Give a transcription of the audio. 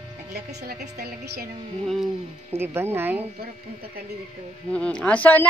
Naglakas-lakas talaga siya ng Di ba, Nay? Para punta ka dito. So,